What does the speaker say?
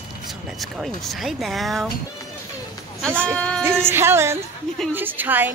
So let's go inside now. Hello. This is Helen. She's Chinese.